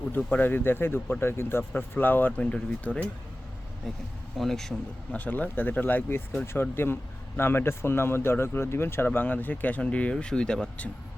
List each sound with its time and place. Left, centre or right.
0.2 s a man's voice: left; by 4.7 s centre
5.1 s speech: left
9.0 s speech: left; by 10.7 s centre